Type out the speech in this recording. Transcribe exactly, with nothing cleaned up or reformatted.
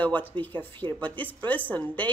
what we have here. But this person, they